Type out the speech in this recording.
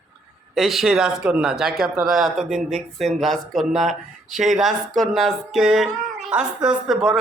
এই সেই রাজকন্যা যাকে আপনারা এতদিন দেখছেন রাজকন্যা, সেই রাজকন্যা আজকে আস্তে আস্তে বড়।